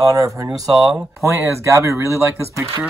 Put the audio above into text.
Honor of her new song. Point is, Gabby really liked this picture.